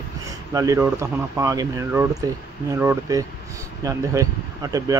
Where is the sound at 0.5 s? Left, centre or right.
Centre.